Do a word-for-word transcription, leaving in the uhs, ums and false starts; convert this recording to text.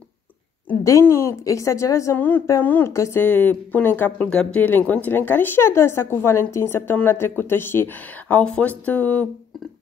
Deni exagerează mult prea mult că se pune în capul Gabrielei în condițiile în care și a dansat cu Valentin săptămâna trecută și au fost uh,